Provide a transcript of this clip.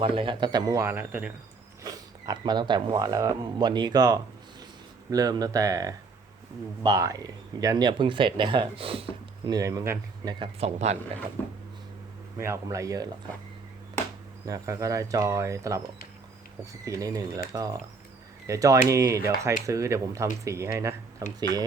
วันเลยฮะตั้งแต่เมื่อวานแล้วตัวเนี้ย อัดมาตั้งแต่เมื่อวานแล้ววันนี้ก็ เริ่มตั้งแต่ บ่ายยันเนี่ยเพิ่งเสร็จนะฮะ เหนื่อยเหมือนกันนะครับ2,000นะครับ ไม่เอากำไรเยอะหรอกครับ นะครับก็ได้จอยตลับ 64 ใน 1 แล้วก็ เดี๋ยวจอยนี่เดี๋ยวใครซื้อเดี๋ยวผมทำสีให้นะทำสี